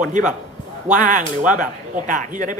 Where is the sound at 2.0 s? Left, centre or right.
Right.